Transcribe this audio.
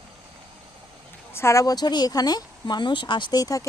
সারা বছরই এখানে মানুষ আসতেই থাকে।